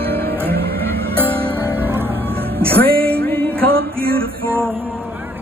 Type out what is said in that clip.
Drink up, beautiful.